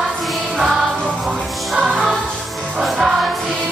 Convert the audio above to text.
Imamo moč, to noč, otroci.